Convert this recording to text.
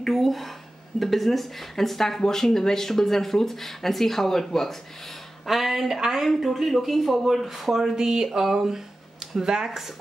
To the business and start washing the vegetables and fruits and see how it works. And I am totally looking forward for the Vax.